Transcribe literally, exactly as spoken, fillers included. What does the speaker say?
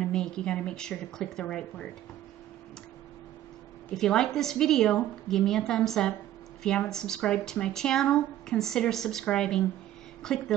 Make, you gotta make sure to click the right word. If you like this video, give me a thumbs up. If you haven't subscribed to my channel, consider subscribing. Click the